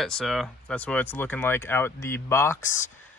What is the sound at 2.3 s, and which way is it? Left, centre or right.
Speech, left.